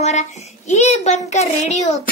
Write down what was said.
हमारा ये बनकर रेडी होता।